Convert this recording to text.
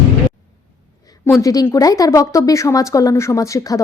মন্ত্রী টিঙ্কু রায় তার বক্তব্যে সমাজ কল্যাণ ও সমাজ শিক্ষা।